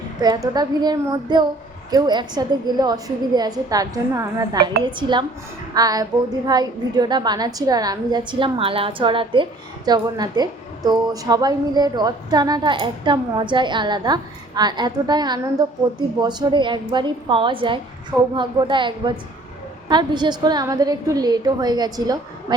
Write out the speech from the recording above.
তো এতটা ভিড়ের মধ্যেও কেউ একসাথে গেলে অসুবিধে আছে, তার জন্য আমরা দাঁড়িয়েছিলাম। আর বৌদি ভাই ভিডিওটা বানাচ্ছিল আর আমি যাচ্ছিলাম মালা চড়াতে জগন্নাথের। তো সবাই মিলে রথ টানাটা একটা মজাই আলাদা, আর এতটাই আনন্দ প্রতি বছরে একবারই পাওয়া যায়, সৌভাগ্যটা একবার। আর বিশেষ করে আমাদের একটু লেটও হয়ে গেছিলো। মানে।